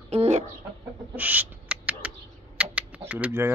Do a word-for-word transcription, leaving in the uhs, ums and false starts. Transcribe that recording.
Şöyle bir.